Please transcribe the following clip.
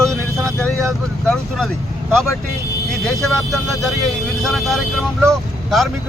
నిరసన జరుగుతున్నది. కాబట్టి ఈ దేశవ్యాప్తంగా జరిగే ఈ నిరసన కార్యక్రమంలో కార్మికులు.